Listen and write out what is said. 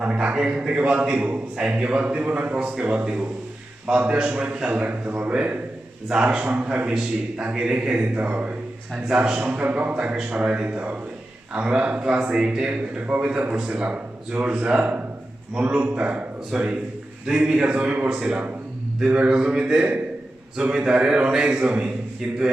মানে কাকে এখান থেকে বাদ দিব, সাইনকে বাদ দিব না কসকে বাদ দিব? বাদ দেওয়ার সময় খেয়াল রাখতে হবে, যার সংখ্যা বেশি তাকে রেখে দিতে হবে, যার সংখ্যা কম তাকে সরাই দিতে হবে। আমরা ক্লাস 8-এ একটা কবিতা পড়ছিলাম, জোর যার মুল্লুক তার, সরি, 2 বিঘা জমি পড়ছিলাম। 2 বিঘা জমিতে জমিদারের অনেক জমি, কিন্তু।